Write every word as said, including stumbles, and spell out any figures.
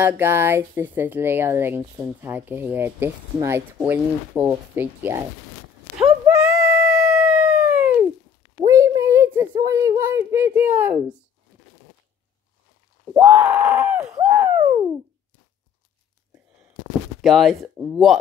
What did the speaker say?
Hello guys, this is Leo Lynx and Tiger here. This is my twenty-fourth video. Hooray! We made it to twenty-one videos! Woohoo! Guys, what